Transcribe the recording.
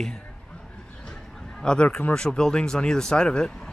Other commercial buildings on either side of it.